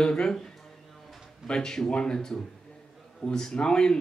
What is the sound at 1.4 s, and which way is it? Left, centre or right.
Speech, centre.